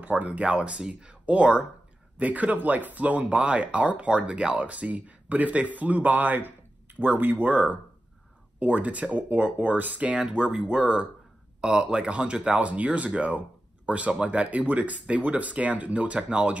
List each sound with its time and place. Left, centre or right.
0.0 s speech: right
10.1 s speech: right